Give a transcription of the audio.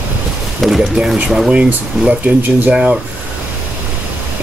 Already got damage to my wings, left engine's out.